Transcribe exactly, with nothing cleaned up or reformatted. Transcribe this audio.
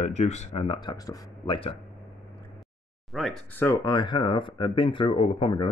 juice and that type of stuff later. Right, so I have uh, been through all the pomegranates.